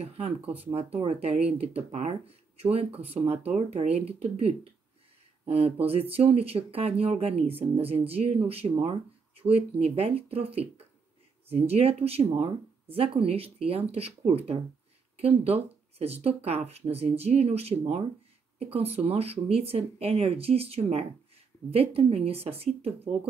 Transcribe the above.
Hanë konsumatorët e rendit të parë quhen konsumatorë të rendit të dytë. Pozicioni që ka një organizëm në zinxhirin ushqimor quhet nivel trofik. Zinxhirat ushqimor zakonisht janë të shkurtër. Kjo ndodh se çdo kafshë në zinxhirin ushqimor e konsumon shumicën e energjisë që merr, vetëm në një sasi të vogël.